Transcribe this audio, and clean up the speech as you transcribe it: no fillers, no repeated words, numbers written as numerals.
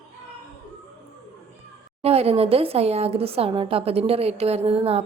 പിന്നെ വരുന്നത് സയാഗ്രിസ് ആണ് കേട്ടോ. അപ്പോൾ ഇതിന്റെ റേറ്റ് വരുന്നത്